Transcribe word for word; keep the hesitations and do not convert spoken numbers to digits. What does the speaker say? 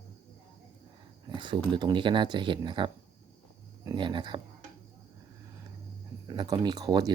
ซูมดูตรงนี้ก็น่าจะเห็นนะครับ เนี่ยนะครับ แล้วก็มีโค้ดอยู่